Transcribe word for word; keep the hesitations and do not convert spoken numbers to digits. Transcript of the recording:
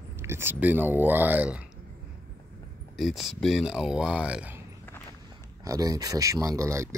It's been a while. It's been a while. I don't eat fresh mango like this.